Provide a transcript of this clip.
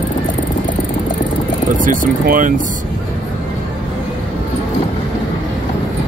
Let's see some coins.